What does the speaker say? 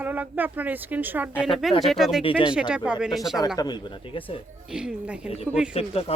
ভালো লাগবে আপনারা স্ক্রিনশট দিয়ে নেবেন, যেটা দেখবেন সেটা পাবেন ইনশাআল্লাহ। একটা মিলবে না, ঠিক আছে? দেখেন খুবই সুন্দর।